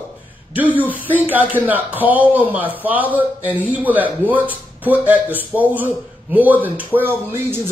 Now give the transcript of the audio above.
Do you think I cannot call on my Father and he will at once put at disposal more than 12 legions